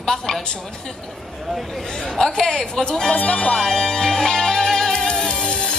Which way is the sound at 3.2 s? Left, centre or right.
Left.